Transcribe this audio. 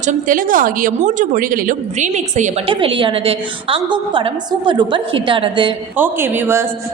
மற்றும் தெலுங்கு ஆகிய மூன்று மொழிகளிலும் ரீமேக் செய்யப்பட்டு வெளியானது. அங்கும் படம் super duper hit ஆனது. Okay viewers,